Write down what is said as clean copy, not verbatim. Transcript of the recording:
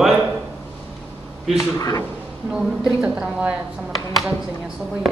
Пешеход. Но внутри-то трамвая самоорганизация не особо есть.